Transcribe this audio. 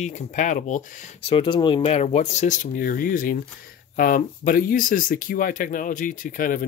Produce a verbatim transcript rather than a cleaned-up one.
compatible, so it doesn't really matter what system you're using. Um, but it uses the Q I technology to kind of